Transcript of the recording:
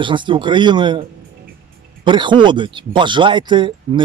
України приходить. Бажайте не.